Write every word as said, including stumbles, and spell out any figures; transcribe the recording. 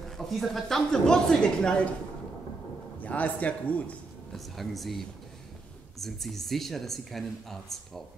Auf diese verdammte Wurzel geknallt. Ja, ist ja gut. Sagen Sie, sind Sie sicher, dass Sie keinen Arzt brauchen?